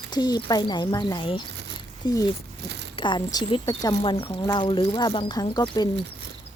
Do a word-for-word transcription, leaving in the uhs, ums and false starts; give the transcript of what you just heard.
ที่ไปไหนมาไหน ที่ การชีวิตประจำวันของเราหรือว่าบางครั้งก็เป็น